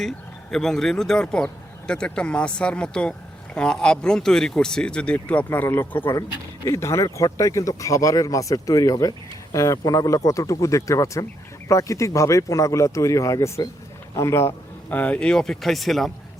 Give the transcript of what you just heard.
এবং রেণু দেওয়ার পর এটাতে একটা মাছার মতো আবরণ তৈরি করছি। যদি একটু আপনারা লক্ষ্য করেন, এই ধানের খড়টাই কিন্তু খাবারের মাছের তৈরি হবে। পোনাগুলো কতটুকু দেখতে পাচ্ছেন, প্রাকৃতিকভাবেই পোনাগুলো তৈরি হয়ে গেছে। আমরা এই অপেক্ষায় ছিলাম।